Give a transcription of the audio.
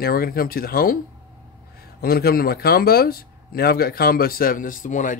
Now we're going to come to the home. I'm going to come to my combos. Now I've got combo 7. This is the one I